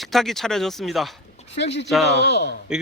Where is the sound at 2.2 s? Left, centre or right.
Left.